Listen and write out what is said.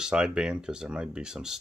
Sideband, because there might be some